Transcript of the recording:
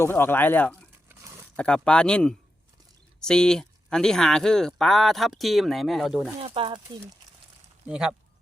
มันออกหลายแล้ว แล้วก็ปลานิ่น สี่อันที่หาคือปลาทับทิมไหนแม่เราดูหน่อย เนี่ยปลาทับทิม นี่ครับ